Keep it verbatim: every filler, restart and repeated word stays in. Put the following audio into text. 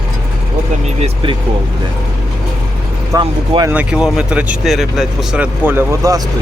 Вот там і весь прикол, блядь. Там буквально кілометра чотири, блядь, посеред поля вода стоїть.